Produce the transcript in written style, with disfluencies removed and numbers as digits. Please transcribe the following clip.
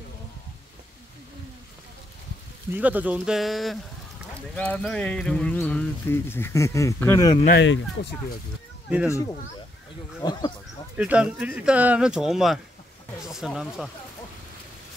네가 더 좋은데. 내가 너의 이름을 그는 나에게 꽃이 되어주고. 니는 일단은 좋은 말. 선남사.